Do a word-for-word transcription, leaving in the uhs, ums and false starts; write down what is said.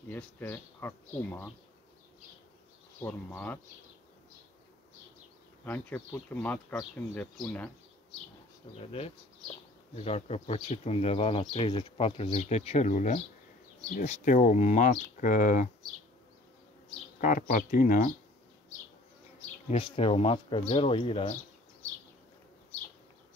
Este acum format. La început matca când depune, să vedeți, deja a căpăcit undeva la treizeci patruzeci de celule. Este o matcă carpatină, este o matcă de roire.